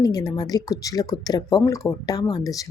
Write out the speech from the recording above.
நீங்கள் இந்த மாதிரி குச்சியில் குத்துறப்போ உங்களுக்கு ஒட்டாமல் வந்துச்சுன்னா.